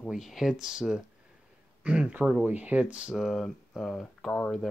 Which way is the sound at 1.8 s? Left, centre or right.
Right.